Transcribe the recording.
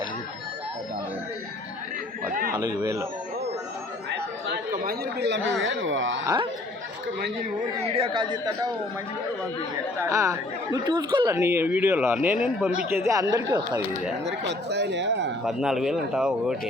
14,000. ఒక్క మంచిని పిల్లలు పంపివే నువ్వు. ఆ? ఒక్క మంచిని ఊరికి వీడియో కాల్ చేస్తాట, ఓ మంచిని కూడా పంపివే. నువ్వు చూసుకోలే నీ వీడియోలో, నేనేం పంపించేది అందరికీ వస్తుంది ఇది. అందరికి వస్తాయిలే. 14,000 అంటావా ఒకటి?